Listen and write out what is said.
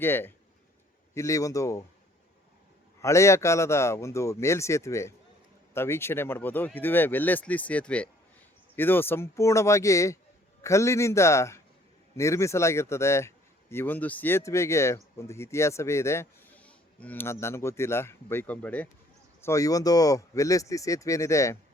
ಇಲ್ಲಿ ಒಂದು ಹಳೆಯ ಕಾಲದ ಒಂದು ಮೇಲ್ಸೇತುವೆ ತಾವು ವೀಕ್ಷಣೆ ಮಾಡ್ಬೋದು. ಇದುವೇ ವೆಲ್ಲೆಸ್ಲಿ ಸೇತುವೆ. ಇದು ಸಂಪೂರ್ಣವಾಗಿ ಕಲ್ಲಿನಿಂದ ನಿರ್ಮಿಸಲಾಗಿರ್ತದೆ. ಈ ಒಂದು ಸೇತುವೆಗೆ ಒಂದು ಇತಿಹಾಸವೇ ಇದೆ. ಅದು ನನಗೆ ಗೊತ್ತಿಲ್ಲ, ಬೈಕೊಂಬೇಡಿ. ಸೊ ಈ ಒಂದು ವೆಲ್ಲೆಸ್ಲಿ ಸೇತುವೆ ಏನಿದೆ.